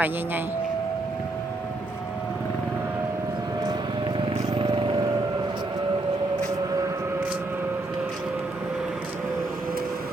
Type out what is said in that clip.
ใหญ่ๆ